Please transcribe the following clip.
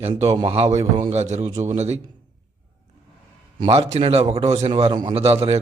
ఎంతో మహావైభవంగా జరుగుతూ ఉన్నది. మార్చి నెల 1వ శనివారం అన్నదాతల.